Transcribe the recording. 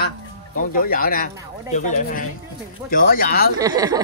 Con chữa vợ nè. Chưa có vợ hai. Chữa vợ.